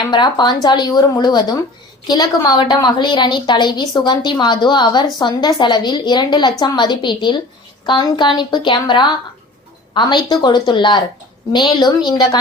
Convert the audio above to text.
Camera பாஞ்சாலியூர் முழுவதும் கிழக்கு மாவட்ட மகளிர் அணி தலைவி சுகந்தி மாது அவர் சொந்த செலவில் 2 லட்சம் மதிப்பீட்டில் கண்காணிப்பு கேமரா அமைத்து கொடுத்துள்ளார். மேலும் இந்த.